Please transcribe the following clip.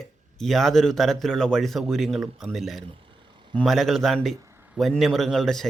യാതൊരു തരത്തിലുള്ള വഴി സൗകര്യങ്ങളും അന്നില്ലായിരുന്നു. മലകൾ താണ്ടി വന്യമൃഗങ്ങളുടെ.